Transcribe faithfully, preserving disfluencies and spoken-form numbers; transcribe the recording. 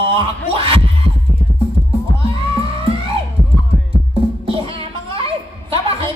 กว้าย โอ๊ย อีห่ามึงเอ้ยสบาย.